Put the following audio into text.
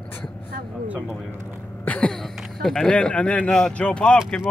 It's unbelievable. You know? And then Joe Bob came.